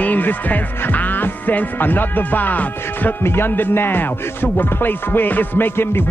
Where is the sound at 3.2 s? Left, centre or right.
Left.